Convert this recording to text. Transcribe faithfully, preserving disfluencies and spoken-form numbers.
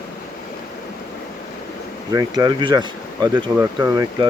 Renkler güzel. Adet olaraktan renkler.